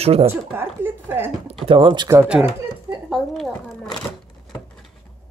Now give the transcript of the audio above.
Şuradan. Çıkart lütfen. Tamam, çıkartıyorum. Olmuyor ama.